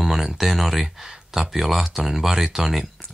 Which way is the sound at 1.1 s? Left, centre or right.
Centre.